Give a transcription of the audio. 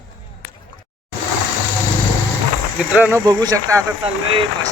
मित्रांनो, बघू शकता, आता चाललोय.